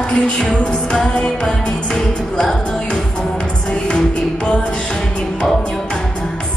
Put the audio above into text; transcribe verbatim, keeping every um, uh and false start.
Отключу в своей памяти главную функцию и больше не помню о нас.